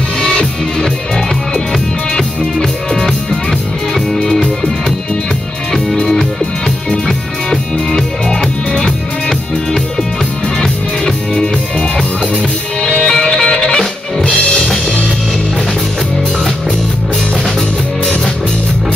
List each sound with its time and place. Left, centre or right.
2.1 s music: centre
5.9 s music: centre
7.9 s music: centre
10.6 s music: centre
12.8 s music: centre